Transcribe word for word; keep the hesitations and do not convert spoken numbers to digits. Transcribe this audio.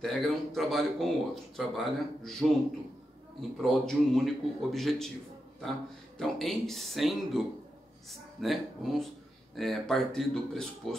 Integra um trabalho com o outro, trabalha junto, em prol de um único objetivo, tá? Então, em sendo, né, vamos é, partir do pressuposto.